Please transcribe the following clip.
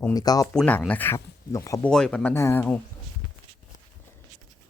องค์นี้ก็ปูหนังนะครับ หลวงพ่อโบยวัดมะนาว